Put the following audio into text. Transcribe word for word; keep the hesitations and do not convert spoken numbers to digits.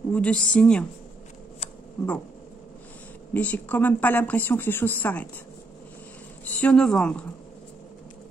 Ou de signes. Bon. Mais j'ai quand même pas l'impression que les choses s'arrêtent. Sur novembre.